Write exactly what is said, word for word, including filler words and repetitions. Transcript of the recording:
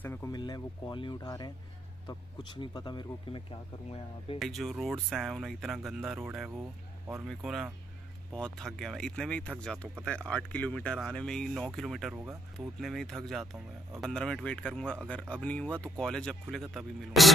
से मेरे को मिलने हैं, वो कॉल नहीं उठा रहे हैं, तो अब कुछ नहीं पता मेरे को कि मैं क्या करूँगा यहाँ पे। जो रोड से आया हूँ ना, इतना गंदा रोड है वो, और मेरे को ना बहुत थक गया मैं, इतने में ही थक जाता हूँ पता है। आठ किलोमीटर आने में ही नौ किलोमीटर होगा, तो उतने में ही थक जाता हूँ मैं। अब पंद्रह मिनट वेट करूँगा, अगर अब नहीं हुआ तो कॉलेज जब खुलेगा तभी मिलूँगा।